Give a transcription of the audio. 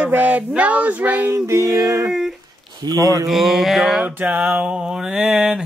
Red-nosed reindeer. He'll go down in